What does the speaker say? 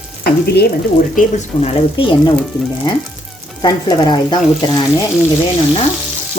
இதுலேயே வந்து 1 table spoon அளவுக்கு எண்ணெய் ஊற்றுங்க. சன்ஃப்ளவர் ஆயில் தான் ஊற்றுறேன் நான். நீங்கள் வேணும்னா.